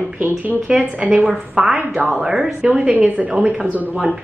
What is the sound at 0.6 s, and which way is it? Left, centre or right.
Speech, right.